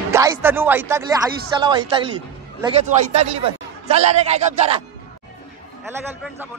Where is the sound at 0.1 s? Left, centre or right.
Centre.